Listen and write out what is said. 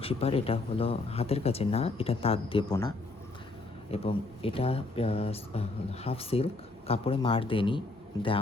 পাড়, এটা হলো হাতের কাছে না, এটা তাঁত দিয়ে বোনা। এবং এটা হাফ সিল্ক, কাপড়ে মার দেয়নি, দেওয়া।